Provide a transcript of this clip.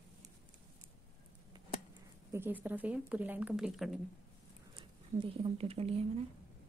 देखिए इस तरह से ये पूरी लाइन कंप्लीट करनी है। देखिए कंप्लीट कर लिया है मैंने।